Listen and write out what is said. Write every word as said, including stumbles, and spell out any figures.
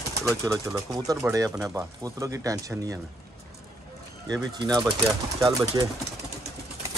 चलो चलो चलो, कबूतर बड़े अपने पास, कबूतरों की टेंशन नहीं है हमें। ये भी चीना बच्चा है, चल बच्चे।